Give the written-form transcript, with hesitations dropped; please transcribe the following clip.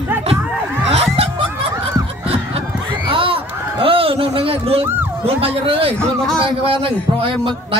អឺនោះហ្នឹងហើយដួលដួលបាច់រើយដួលមកក្បែរក្បែរហ្នឹងប្រុសអេមឹកដៃ។